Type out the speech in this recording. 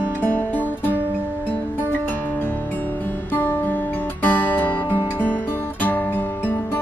(no speech)